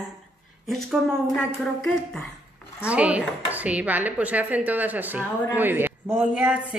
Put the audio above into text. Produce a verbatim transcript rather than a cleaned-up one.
Es como una croqueta. Ahora. Sí, sí, vale, pues se hacen todas así. Ahora muy bien. Voy a hacer.